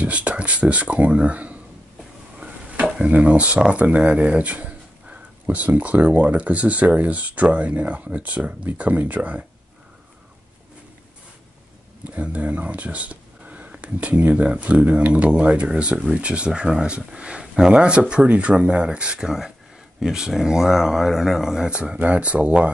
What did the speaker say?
Just touch this corner, and then I'll soften that edge with some clear water because this area is dry now. It's becoming dry. And then I'll just continue that blue down a little lighter as it reaches the horizon. Now that's a pretty dramatic sky. You're saying, wow, I don't know, that's a lot.